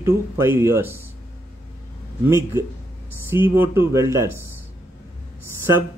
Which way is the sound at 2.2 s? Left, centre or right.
Centre.